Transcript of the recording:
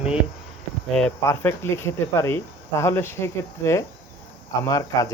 আমি পারফেক্টলি খেতে পারি, তাহলে সেক্ষেত্রে আমার কাজে।